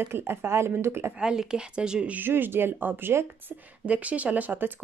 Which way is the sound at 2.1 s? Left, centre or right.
Right.